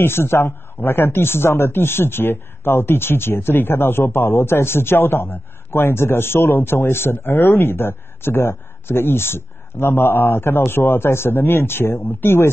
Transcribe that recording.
第四章，我们来看第四章的第四节到第七节，这里看到说保罗再次教导呢，关于这个收容成为神儿女的这个意思。那么啊，看到说在神的面前，我们地位。